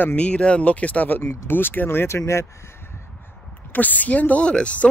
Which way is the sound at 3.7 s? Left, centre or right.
Left.